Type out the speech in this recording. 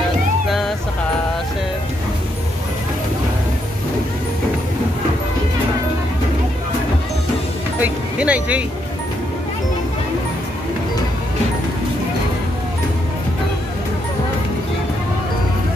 Nasa cassette. Hey, hinay, Jay.